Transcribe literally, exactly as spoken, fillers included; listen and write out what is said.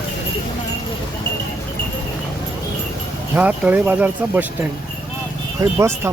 ह्या तळे बाजारचा bus stand, हय बस थांब.